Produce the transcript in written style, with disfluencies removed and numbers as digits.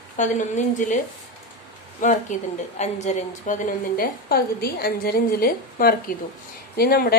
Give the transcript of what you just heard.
11 ഇഞ്ചിൽ മാർക്ക് ചെയ്തിട്ടുണ്ട്. 5.5 ഇഞ്ച്, 11-ന്റെ പകുതി 5.5 ഇഞ്ചിൽ മാർക്ക് ചെയ്തു. ഇനി നമ്മുടെ